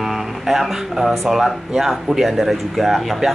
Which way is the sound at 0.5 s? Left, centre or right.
Centre.